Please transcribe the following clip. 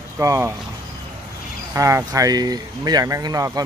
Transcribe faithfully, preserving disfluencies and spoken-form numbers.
ก็ ถ้าใครไม่อยากนั่งข้างนอกก็